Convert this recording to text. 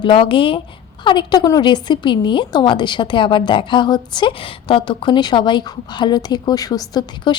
ব্লগে আরেকটা কোনো রেসিপি নিয়ে তোমাদের সাথে আবার দেখা হচ্ছে। ততক্ষণে সবাই খুব ভালো থেকো, সুস্থ থেকো।